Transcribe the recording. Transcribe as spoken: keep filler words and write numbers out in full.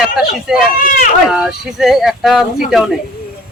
একটা শীষে শীষে একটা চিটাও নেই।